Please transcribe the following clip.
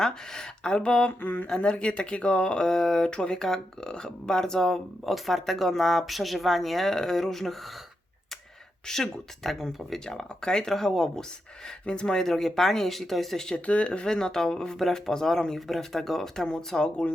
Albo energię takiego człowieka bardzo otwartego na przeżywanie różnych przygód, tak bym powiedziała, ok? Trochę łobuz. Więc moje drogie panie, jeśli to jesteście wy, no to wbrew pozorom i wbrew temu, co ogólnie